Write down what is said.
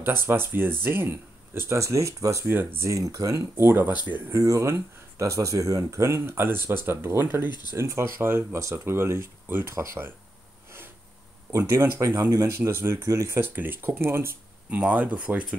Das, was wir sehen, ist das Licht, was wir sehen können oder was wir hören. Das, was wir hören können, alles, was da drunter liegt, ist Infraschall, was da drüber liegt, Ultraschall. Und dementsprechend haben die Menschen das willkürlich festgelegt. Gucken wir uns mal, bevor ich zu